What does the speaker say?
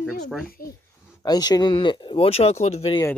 Grab a spray. Are you shooting? What should I call the video?